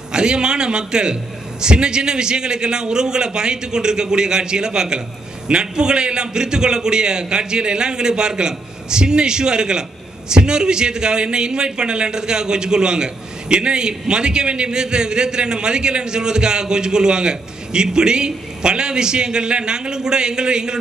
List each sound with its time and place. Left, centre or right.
0.1 s a man's voice: right